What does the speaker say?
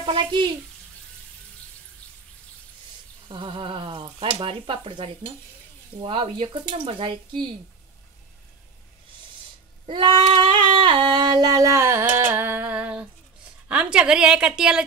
पला की. हा, काय भारी पापड झालेत ना. वाव, एकच नंबर झालेत की. ला ला ला. आमच्या घरी आहे का तेल?